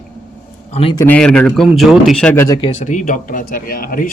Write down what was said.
அனைத்து நேயர்களுக்கும் ஜோதிஷ கஜகேசரி டாக்டர் ஆச்சாரியா ஹரீஷ்.